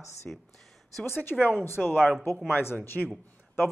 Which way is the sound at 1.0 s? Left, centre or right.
Left.